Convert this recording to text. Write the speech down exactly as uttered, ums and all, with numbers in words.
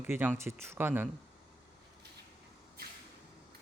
전기장치 추가는.